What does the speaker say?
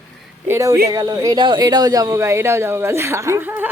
এটাও উঠে গেল, এটাও যাবো গা, এটাও যাবো গা।